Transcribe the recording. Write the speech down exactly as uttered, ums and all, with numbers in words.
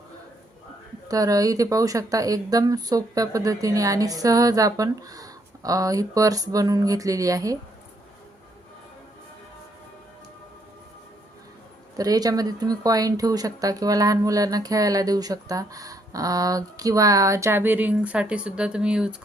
तर इथे पाहू शकता एकदम सोप्या पद्धतीने आणि सहज आपण ही पर्स बनवून घेतलेली आहे. तर याच्यामध्ये तुम्ही कॉईन ठेवू शकता किंवा लहान मुलांना खेळायला देऊ शकता किंवा चाबी रिंगसाठी सुद्धा तुम्ही यूज.